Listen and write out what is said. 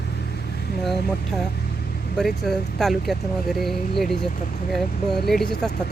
मोठा बरेच तालुक्यातून वगैरे लेडीज येतात, सगळ्या लेडीजच असतात.